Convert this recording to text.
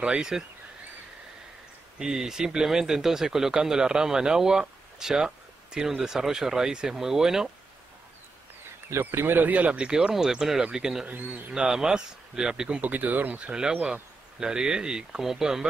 Raíces. Y simplemente entonces colocando la rama en agua ya tiene un desarrollo de raíces muy bueno. Los primeros días le apliqué Ormus, después no le apliqué nada más. Le apliqué un poquito de Ormus en el agua, le agregué y como pueden ver.